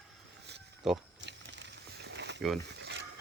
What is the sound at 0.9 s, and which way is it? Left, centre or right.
Speech, centre.